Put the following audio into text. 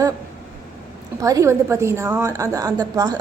பரி வந்து பார்த்தீங்கன்னா அந்த அந்த.